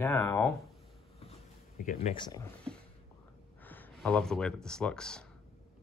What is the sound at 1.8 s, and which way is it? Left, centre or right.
Speech, left.